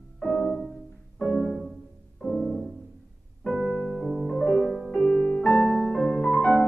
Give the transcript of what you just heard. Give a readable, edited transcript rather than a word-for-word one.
(no speech)